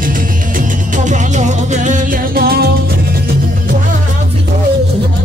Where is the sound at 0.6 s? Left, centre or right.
Right.